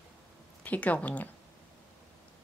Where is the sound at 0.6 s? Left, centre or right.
Centre.